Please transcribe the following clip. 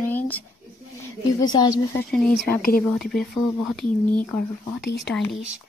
Viewers, आज मैं fashion range में आपके लिए बहुत ही ब्यूटीफुल, बहुत ही यूनिक और बहुत ही स्टाइलिश।